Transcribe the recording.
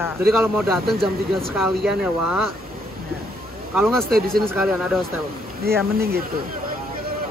Jadi kalau mau datang jam 3 sekalian ya, Wak. Kalau nggak stay di sini sekalian, ada hostel. Iya, mending gitu.